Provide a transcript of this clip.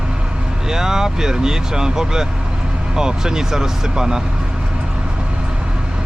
Ja pierniczę, on w ogóle. O, pszenica rozsypana.